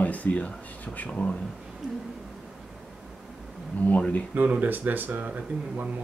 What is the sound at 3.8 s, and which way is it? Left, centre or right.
Speech, left.